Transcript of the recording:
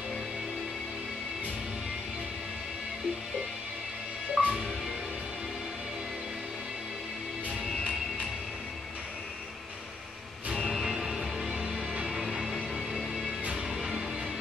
(no speech)